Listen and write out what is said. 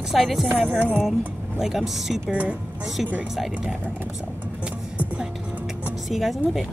Excited to have her home. Like, I'm super, super excited to have her home. So, but see you guys in a little bit.